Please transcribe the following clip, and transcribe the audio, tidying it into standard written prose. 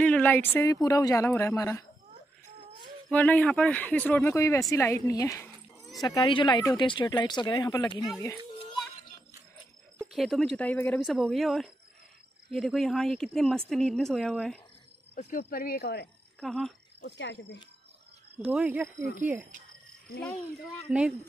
Light से भी पूरा उजाला हो रहा है हमारा, वरना यहाँ पर इस रोड में कोई वैसी लाइट नहीं है। सरकारी जो लाइटें होती है स्ट्रीट लाइट्स वगैरह यहाँ पर लगी नहीं हुई है। खेतों में जुताई वगैरह भी सब हो गई है। और ये देखो यहाँ ये कितने मस्त नींद में सोया हुआ है। उसके ऊपर भी एक और है। कहाँ? उसके आगे पे। दो है क्या? एक ही है? नहीं, दो है। नहीं।